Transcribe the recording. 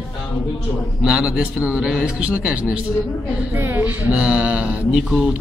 На Ана Деспина Норега искаш да кажеш нещо? Не. На Нико от